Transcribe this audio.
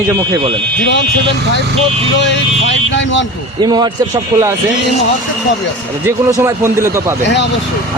নিজে মুখে বলেন। 01754085912। ইমো হোয়াটসঅ্যাপ সব খোলা আছে? ইমো হোয়াটসঅ্যাপ সবই আছে। যে কোনো সময় ফোন দিলে তো পাবে। হ্যাঁ, অবশ্যই।